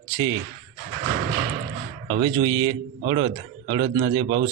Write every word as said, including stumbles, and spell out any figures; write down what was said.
છે. હવે જોઈએ અડદ. અડદના જે ભાવ.